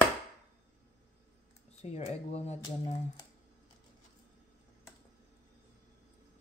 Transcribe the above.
So your egg will not gonna.